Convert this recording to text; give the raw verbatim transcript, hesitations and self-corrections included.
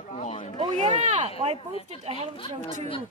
Line. Oh yeah. Well, I moved it. I had it from two.